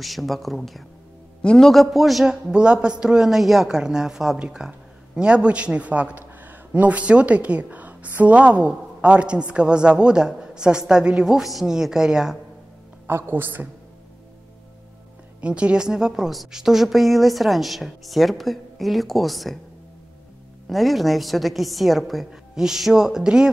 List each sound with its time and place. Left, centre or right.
0.0 s a woman's voice: centre
2.5 s a woman's voice: centre
13.0 s a woman's voice: right
15.4 s a woman's voice: centre
20.6 s a woman's voice: centre